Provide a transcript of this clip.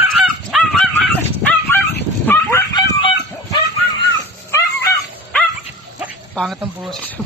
Pangit ang boses.